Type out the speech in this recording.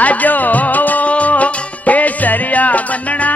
जो केसरिया बनना।